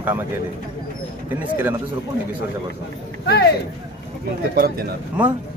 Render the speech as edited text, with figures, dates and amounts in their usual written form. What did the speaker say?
कामं केले त्यांनीच केले ना, दुसरं कोणी 20 वर्षापासून. मग ते परत येणार? मग.